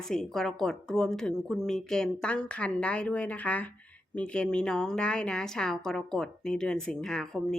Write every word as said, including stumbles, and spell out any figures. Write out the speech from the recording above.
ศีกรกฎรวมถึงคุณมีเกณฑ์ตั้งครรภ์ได้ด้วยนะคะ มีเกณฑ์มีน้องได้นะ ชาวกรกฎในเดือนสิงหาคมนี้